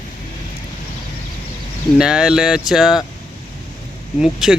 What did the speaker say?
न्यायालयाच्या मुख्य.